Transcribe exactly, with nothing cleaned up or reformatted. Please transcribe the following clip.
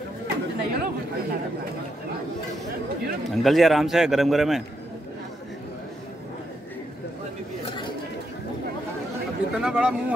Uncle जी आराम से, गरम गरम है। इतना बड़ा मुंह।